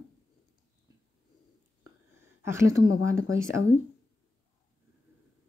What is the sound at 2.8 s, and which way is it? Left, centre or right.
Speech, left.